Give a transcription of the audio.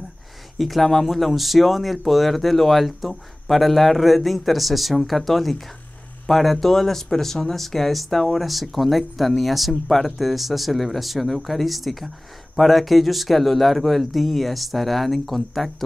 Y clamamos la unción y el poder de lo alto para la red de intercesión católica, para todas las personas que a esta hora se conectan y hacen parte de esta celebración eucarística, para aquellos que a lo largo del día estarán en contacto.